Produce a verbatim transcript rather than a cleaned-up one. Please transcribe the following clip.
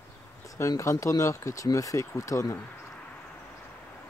C'est un grand honneur que tu me fais, Crouton.